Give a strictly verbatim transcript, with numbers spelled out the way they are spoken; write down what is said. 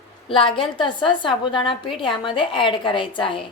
लागेल तसं साबुदाणा पीठ यामध्ये ॲड करायचं आहे.